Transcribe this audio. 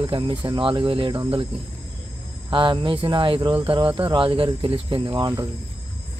అమ్మేసాను 4700కి. ఆ అమ్మేసిన 5 రోజుల తర్వాత రాజుగారికి తెలిసిపోయింది, ఓనర్కి.